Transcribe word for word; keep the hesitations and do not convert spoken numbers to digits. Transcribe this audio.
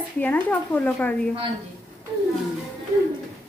Recipe है ना जो आप फॉलो कर रही हो? हाँ जी।